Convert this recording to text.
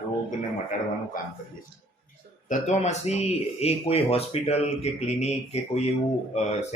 રોગને મટાડવાનું કામ કરીએ છીએ. તત્વમસી એ કોઈ હોસ્પિટલ કે ક્લિનિક કે કોઈ એવું.